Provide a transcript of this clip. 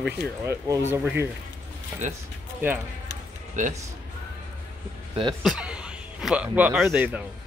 Over here. What was over here? This? Yeah. This? This? But what are they though?